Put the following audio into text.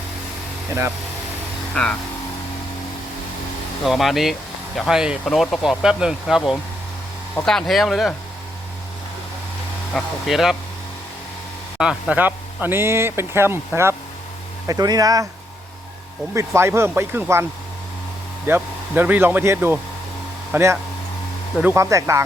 เนี่ยนะครับ ก็ประมาณนี้เดี๋ยวให้ปโนตประกอบแป๊บหนึ่งนะครับผม เอาก้านแท้มาเลยเด้อ อ่ะโอเคนะครับ อ่ะนะครับ อันนี้เป็นแคมนะครับ ไอตัวนี้นะ ผมบิดไฟเพิ่มไปอีกครึ่งฟัน เดี๋ยวพี่ลองไป test ดู อันเนี้ย เดี๋ยวดูความแตกต่าง